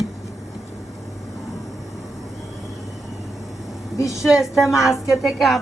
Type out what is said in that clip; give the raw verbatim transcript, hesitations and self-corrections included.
বিশ্ব ইজতেমা আজকে থেকে।